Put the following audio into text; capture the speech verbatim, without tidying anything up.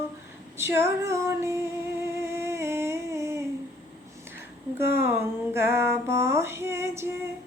চরণে। গঙ্গা বহে যে।